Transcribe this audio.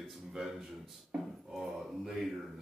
Some vengeance later in the